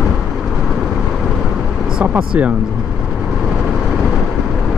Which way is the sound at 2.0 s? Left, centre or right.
Centre.